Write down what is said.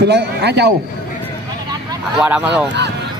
Á Châu. Qua đâm luôn.